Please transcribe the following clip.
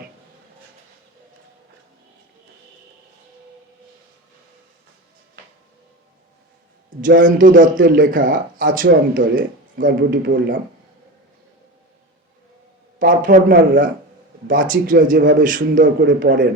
জয়ন্ত দত্তের লেখা আছো অন্তরে গল্পটি পড়লাম। পারফর্মাররা, বাচিকরা যেভাবে সুন্দর করে পড়েন।